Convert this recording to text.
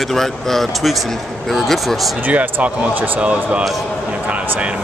The right tweaks, and they were good for us. Did you guys talk amongst yourselves about, kind of saying